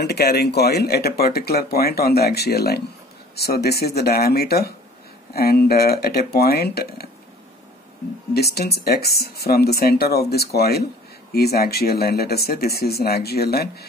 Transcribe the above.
Carrying coil at a particular point on the axial line. So this is the diameter, and at a point distance x from the center of this coil is axial line. Let us say this is an axial line.